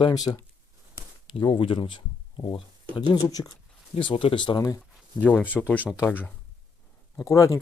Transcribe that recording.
Пытаемся его выдернуть. Вот. Один зубчик. И с вот этой стороны делаем все точно так же. Аккуратненько.